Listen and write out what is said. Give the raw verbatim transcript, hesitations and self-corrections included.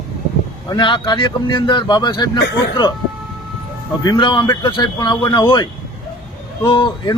અને આ કાર્યક્રમની અંદર બાબા સાહેબના પૌત્ર ભીમરાવ આંબેડકર સાહેબ પણ આવવાના હોય તો એનું.